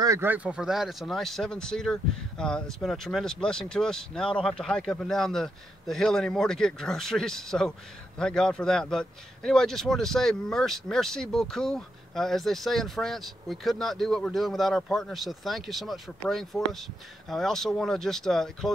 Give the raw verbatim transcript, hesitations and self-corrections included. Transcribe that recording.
Very grateful for that. It's a nice seven-seater. Uh, it's been a tremendous blessing to us. Now I don't have to hike up and down the, the hill anymore to get groceries, so thank God for that. But anyway, I just wanted to say merci beaucoup. Uh, as they say in France, we could not do what we're doing without our partners, so thank you so much for praying for us. Uh, I also want to just uh, close.